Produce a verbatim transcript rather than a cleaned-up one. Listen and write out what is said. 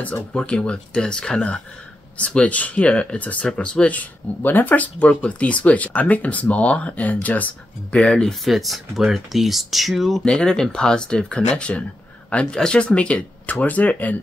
Of working with this kind of switch here, it's a circle switch. When I first work with these switch, I make them small and just barely fits where these two negative and positive connection. I, I just make it towards there and.